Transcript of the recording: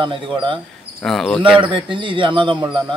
ఇది కూడా ఇందాక పెట్టింది ఇది అన్నదమ్ముళ్ళు అన్న.